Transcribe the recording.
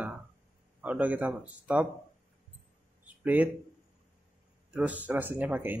Udah kita stop, split, terus resetnya pakai ini.